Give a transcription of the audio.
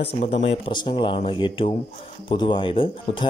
സംബന്ധമായ പ്രശ്നങ്ങളാണ് ഏറ്റവും പൊതുവായത്.